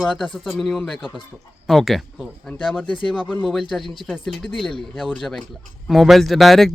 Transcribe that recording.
16 तासाचा minimum backup असतो. हो, आणि त्यामध्ये सेम आपण मोबाईल चार्जिंगची फॅसिलिटी दिलेली आहे ह्या ऊर्जा बँकला. Mobile direct.